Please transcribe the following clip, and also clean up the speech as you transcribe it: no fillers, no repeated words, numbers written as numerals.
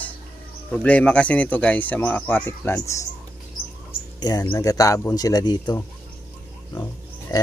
Problema kasi nito guys sa mga aquatic plants. Yan, nagatabon sila dito, no?